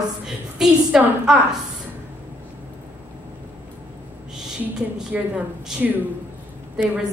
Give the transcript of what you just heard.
Feast on us. She can hear them chew. They